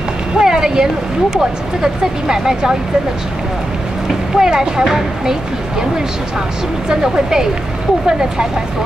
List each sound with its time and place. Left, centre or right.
0.4 s a sound: centre
1.3 s speech: centre
4.4 s speech: centre
6.9 s speech: centre